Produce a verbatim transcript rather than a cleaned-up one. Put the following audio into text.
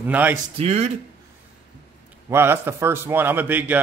Nice, dude. Wow, that's the first one. I'm a big uh,